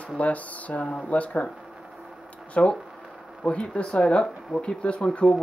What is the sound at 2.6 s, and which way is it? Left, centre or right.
Speech, left.